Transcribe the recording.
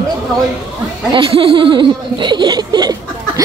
Thôi.